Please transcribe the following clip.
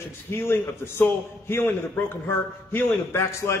Healing of the soul, healing of the broken heart, healing of backsliding.